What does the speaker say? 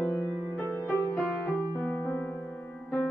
(no speech)